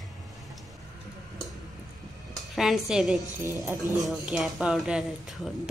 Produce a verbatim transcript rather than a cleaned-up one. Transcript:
Friends ये देखिए, अभी ये हो गया है पाउडर।